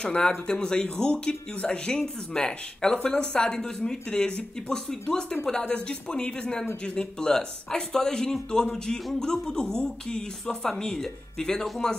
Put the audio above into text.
Apaixonado, temos aí Hulk e os Agentes Smash. Ela foi lançada em 2013 e possui duas temporadas disponíveis, né, no Disney Plus. A história gira em torno de um grupo do Hulk e sua família, vivendo algumas